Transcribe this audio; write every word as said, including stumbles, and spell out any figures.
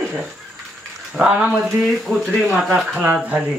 रानामधली कुत्री माता खलास झाली.